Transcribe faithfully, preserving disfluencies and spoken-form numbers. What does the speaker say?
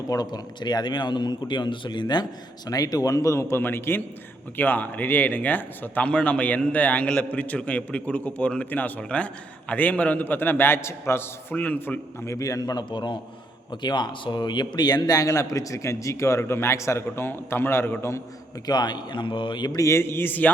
போட போகிறோம். சரி, அதுவுமே நான் வந்து முன்கூட்டியே வந்து சொல்லியிருந்தேன். ஸோ நைட்டு ஒன்பது முப்பது மணிக்கு, ஓகேவா, ரெடி ஆகிடுங்க. ஸோ தமிழ் நம்ம எந்த ஆங்கிளில் பிரிச்சிருக்கோம், எப்படி கொடுக்க போகிறோன்னு நான் சொல்கிறேன். அதே மாதிரி வந்து பார்த்தீங்கன்னா batch process full and full நம்ம எப்படி ரன் பண்ண போகிறோம், ஓகேவா? ஸோ எப்படி எந்த ஆங்கிள் நான் பிரிச்சிருக்கேன், ஜிகேவாக இருக்கட்டும், மேக்ஸாக இருக்கட்டும், தமிழாக இருக்கட்டும், ஓகேவா, நம்ம எப்படி ஈஸியாக.